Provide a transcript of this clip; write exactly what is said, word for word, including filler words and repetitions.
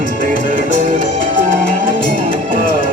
நடத்தும்.